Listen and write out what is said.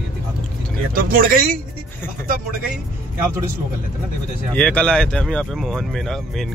दिखा दो। ये तो मुड़ गई, अब तो मुड़ गई। आप थोड़ी स्लो कर लेते हैं ना, देखो जैसे ये कल आए थे हम यहाँ पे मोहन मेन।